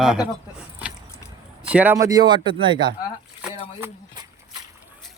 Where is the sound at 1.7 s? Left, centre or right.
Centre.